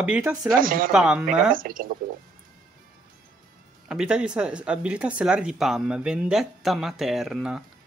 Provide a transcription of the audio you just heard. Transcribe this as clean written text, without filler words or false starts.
Abilità stellare di Pam. Abilità stellare di Pam. Vendetta materna.